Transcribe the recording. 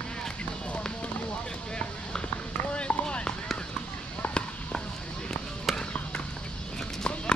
More, more, more. 4-8-1.